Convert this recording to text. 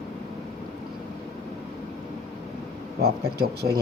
กรอบกระจกสวยงาม